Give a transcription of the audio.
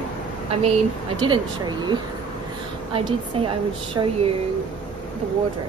I mean, I didn't show you. I did say I would show you the wardrobe.